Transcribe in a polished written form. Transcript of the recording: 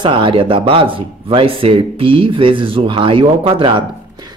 Essa área da base vai ser π vezes o raio ao quadrado.